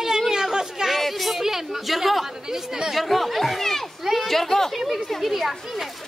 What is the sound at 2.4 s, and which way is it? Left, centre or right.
Speech, centre.